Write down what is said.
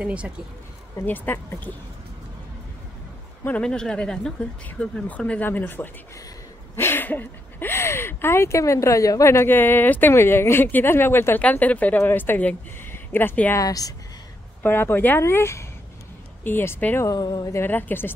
Tenéis aquí. La mía está aquí. Bueno, menos gravedad, ¿no? A lo mejor me da menos fuerte. Ay, que me enrollo. Bueno, que estoy muy bien. Quizás me ha vuelto el cáncer, pero estoy bien. Gracias por apoyarme y espero de verdad que os